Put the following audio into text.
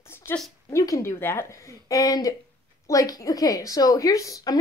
Just, you can do that. And, like, okay, so here's, I'm